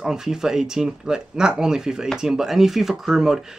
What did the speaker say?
On FIFA 18, like not only FIFA 18, but any FIFA career mode.